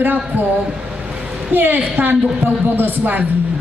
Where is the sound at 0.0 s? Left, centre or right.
Right.